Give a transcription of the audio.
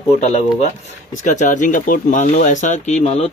Port अलग होगा। इसका चार्जिंग का पोर्ट मान लो ऐसा कि मान लो।